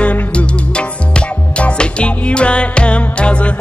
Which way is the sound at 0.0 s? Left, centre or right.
Left.